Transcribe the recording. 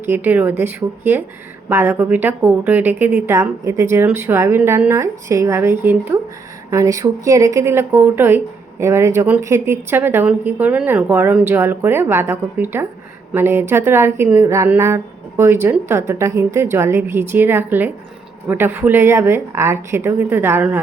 কেটে রোদে শুকিয়ে বাঁধাকপিটা কৌটোয় রেখে দিতাম। এতে যেরকম সয়াবিন রান্না হয় সেইভাবেই কিন্তু মানে শুকিয়ে রেখে দিলে কৌটোয়, এবারে যখন খেতে ইচ্ছা হবে তখন কী করবেন না, গরম জল করে বাঁধাকপিটা মানে যতটা আর কি রান্নার প্রয়োজন ততটা কিন্তু জলে ভিজিয়ে রাখলে ওটা ফুলে যাবে আর খেতেও কিন্তু দারুণ হয়।